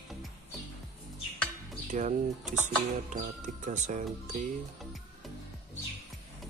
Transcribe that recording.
Kemudian di sini ada 3 cm.